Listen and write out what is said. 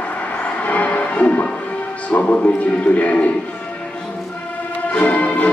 Куба. Свободная территория Америки.